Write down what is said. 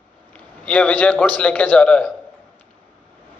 ये विजय गुड्स लेके जा रहा है।